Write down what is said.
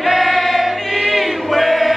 Anyway.